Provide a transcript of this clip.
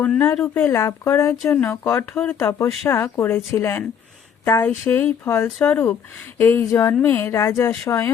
কন্যারূপে লাভ করার জন্য কঠোর তপস্যা করেছিলেন। তাই সেই ফলস্বরূপ এই জন্মে রাজা স্বয়ং।